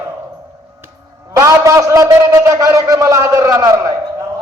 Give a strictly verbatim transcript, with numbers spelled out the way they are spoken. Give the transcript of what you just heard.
बाप असला तरी त्याच्या कार्यक्रमाला हजर राहणार नाही.